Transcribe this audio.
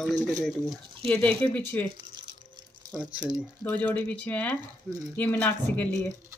इनके रेट भी। ये देखिए बिछुए। अच्छा जी। दो जोड़ी बिछुए हैं। ये मीनाक्षी के लिए।